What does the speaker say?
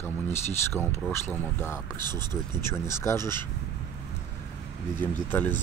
Коммунистическому прошлому, да, присутствует, ничего не скажешь. Видим детализацию.